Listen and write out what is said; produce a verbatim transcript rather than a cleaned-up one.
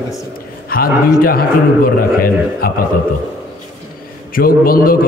হাত দুইটা হাঁটুর উপর রাখেন আপাতত, চোখ বন্ধ।